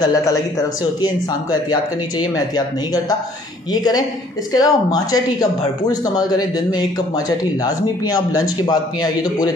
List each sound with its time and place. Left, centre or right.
0.0 s speech: centre
1.7 s speech: centre